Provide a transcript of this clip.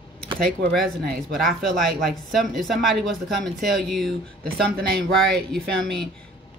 Take what resonates. But I feel like if somebody was to come and tell you that something ain't right, you feel me?